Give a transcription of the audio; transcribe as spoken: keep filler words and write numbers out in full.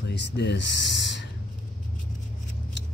What is this?